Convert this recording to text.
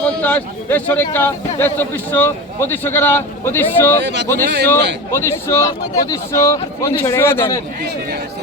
50, 150 টাকা, 150, 2400, 2500 গেরা, 2500, 2500, 2500, 2500, 2500।